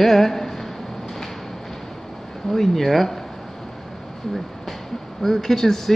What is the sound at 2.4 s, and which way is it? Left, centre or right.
Speech, centre.